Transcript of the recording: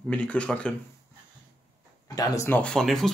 Mini-Kühlschrank hin. Dann ist noch von den